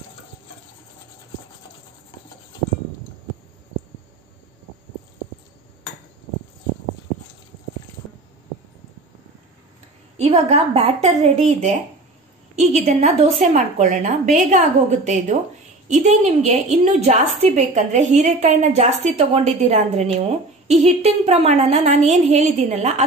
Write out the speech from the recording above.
ಇವಾಗ batter ready ಇದೆ. ಈಗ ಇದನ್ನ ದೋಸೆ ಮಾಡ್ಕೊಳ್ಳೋಣ, ಬೇಗ ಆಗೋಗುತ್ತೆ ಇದು. ಇದೇ ನಿಮ್ಗೆ ಇನ್ನೂ ಜಾಸ್ತಿ ಬೇಕಂದ್ರೆ, ಹೀರೆಕಾಯಿನ ಜಾಸ್ತಿ ತಗೊಂಡಿದ್ದೀರಾ ಅಂದ್ರೆ ನೀವು ಈ ಹಿಟ್ಟಿನ ಪ್ರಮಾಣನ ನಾನು ಏನ್ ಹೇಳಿದ್ದೀನಲ್ಲ.